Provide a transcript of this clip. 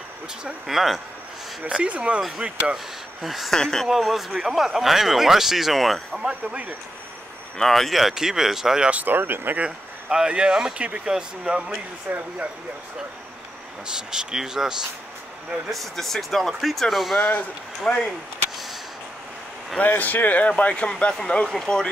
What you say? Nah. You know, season 1 was weak though. Season 1 was weak. I might I ain't even watched season 1. I might delete it. Nah, you gotta keep it. It's how y'all started, nigga. Yeah, I'm gonna keep it because, you know, I'm leaving saying we have to start. Excuse us. You know, this is the $6 pizza though, man. It's plain. Last year, everybody coming back from the Oakland party.